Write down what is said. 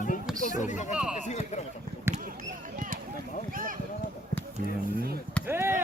서브. 이현민.